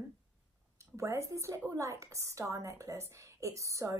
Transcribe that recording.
Where's this little like star necklace? It's so